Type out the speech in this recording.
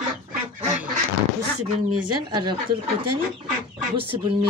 بص بالميزان، قربت لكم تاني. بص بالميزان.